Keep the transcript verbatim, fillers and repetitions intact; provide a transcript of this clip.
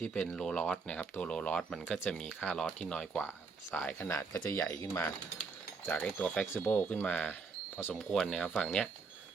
ที่เป็น low loss นะครับ ตัว low loss มันก็จะมีค่า loss ที่น้อยกว่า สายขนาดก็จะใหญ่ขึ้นมา จากไอตัว flexible ขึ้นมาพอสมควรนะครับฝั่งเนี้ย